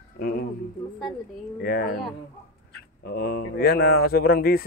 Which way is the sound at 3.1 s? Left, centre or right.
Left.